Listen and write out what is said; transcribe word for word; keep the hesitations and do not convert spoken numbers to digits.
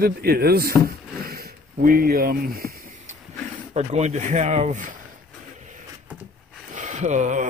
It is, we um, are going to have uh,